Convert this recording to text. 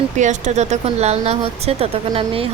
পেঁয়াজটা যতক্ষণ লাল না হচ্ছে ততক্ষণ আমি